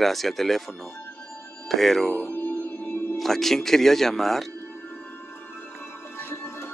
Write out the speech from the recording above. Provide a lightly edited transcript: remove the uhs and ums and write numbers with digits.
Hacia el teléfono. Pero ¿a quién quería llamar?